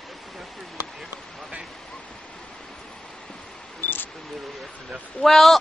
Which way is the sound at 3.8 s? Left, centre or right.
Left.